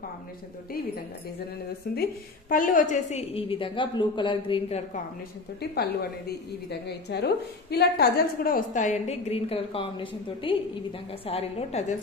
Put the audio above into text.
Combination తోటి ఈ విధంగా డిజైన్ అనేది వస్తుంది. పళ్ళు వచ్చేసి ఈ విధంగా blue colour green colour combination తోటి పళ్ళు అనేది ఈ విధంగా ఇచ్చారు. ఇలా టజల్స్ కూడా వస్తాయండి green colour combination తోటి ఈ విధంగా శారీలో టజల్స్.